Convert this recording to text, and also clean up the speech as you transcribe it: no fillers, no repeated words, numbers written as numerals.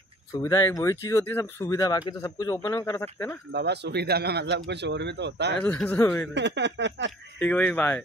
सुविधा एक वही चीज़ होती है सब सुविधा, बाकी तो सब कुछ ओपन में कर सकते हैं ना। बाबा सुविधा का मतलब कुछ और भी तो होता है। सुविधा। ठीक है भाई, बाय।